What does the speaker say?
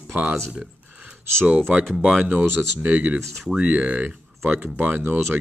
Positive. So if I combine those, that's negative 3a. If I combine those, I